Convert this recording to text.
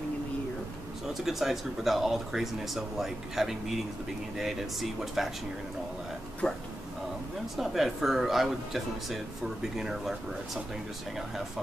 In the year. So it's a good size group without all the craziness of like having meetings at the beginning of the day to see what faction you're in and all that. Correct. Yeah, it's not bad for, I would definitely say for a beginner LARPer, it's something to just hang out, have fun.